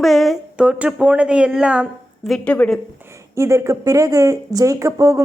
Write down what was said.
தோற்று போனதையெல்லாம் விட்டுவிடு. இதற்கு பிறகு ஜெயிக்கப் போகும்.